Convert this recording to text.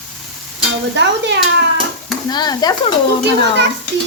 अहो, जाऊ द्या. ना द्या सोडून चुकी होत म्हणावं. असती.